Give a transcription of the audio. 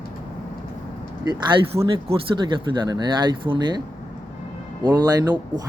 এই আইফোনে করছেটা কি আপনি জানেন? এই আইফোনে অনলাইনে।